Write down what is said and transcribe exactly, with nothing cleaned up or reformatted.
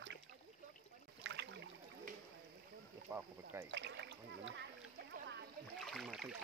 จะป้าเข้าไปใกล้มันมัน มาทั้ง